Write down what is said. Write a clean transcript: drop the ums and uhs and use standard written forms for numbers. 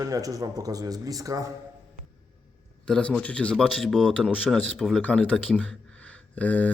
Uszczelniacz już Wam pokazuję z bliska. Teraz możecie zobaczyć, bo ten uszczelniacz jest powlekany takim